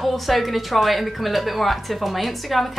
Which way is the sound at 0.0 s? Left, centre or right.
Centre.